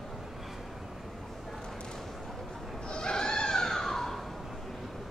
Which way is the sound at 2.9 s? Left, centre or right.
Left.